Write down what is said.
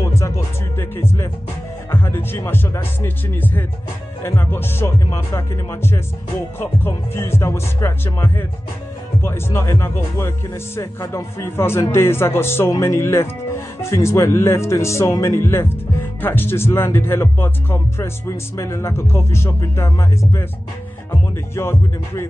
I got 2 decades left. I had a dream I shot that snitch in his head. And I got shot in my back and in my chest. Woke up confused, I was scratching my head. But it's nothing, I got work in a sec. I done 3,000 days, I got so many left. Things went left and so many left. Packs just landed, hella buds compressed. Wings smelling like a coffee shop in damn at its best. I'm on the yard with them grey.